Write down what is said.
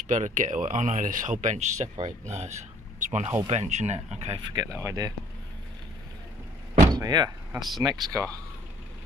Better get away. Oh no, this whole bench separate. No, it's one whole bench, isn't it? Okay, forget that idea. So yeah, that's the next car.